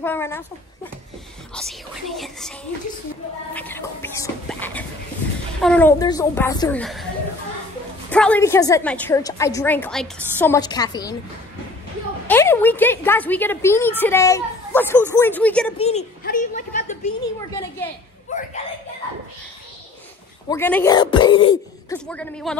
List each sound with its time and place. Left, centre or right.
0.0 s a woman's voice: centre
1.5 s a woman's voice: centre
3.5 s a woman's voice: centre
8.1 s a woman's voice: centre
12.3 s a woman's voice: centre
15.8 s a child's voice: centre
18.3 s a sound: left
20.4 s a woman's voice: centre